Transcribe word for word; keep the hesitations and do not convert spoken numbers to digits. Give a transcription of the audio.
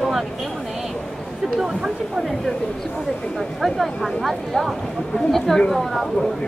하기 때문에 습도 삼십 퍼센트에서 육십 퍼센트까지 설정이 가능하세요. 디지털 도어라고.